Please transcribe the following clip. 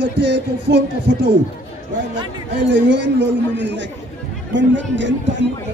Nga téye ko, fóon ko, photo wu. Waaye nag ay la yoon, loolu mënul nekk. Man nag ngeen tànn.